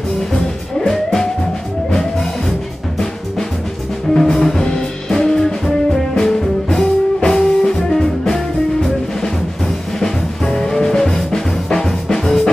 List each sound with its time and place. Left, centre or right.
0.3 s music: centre
4.1 s music: centre
9.9 s music: centre